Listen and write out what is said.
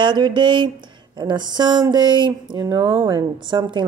Saturday and a Sunday, you know, and something.